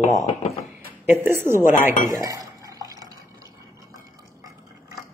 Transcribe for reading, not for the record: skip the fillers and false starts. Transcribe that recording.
Law. If this is what I give.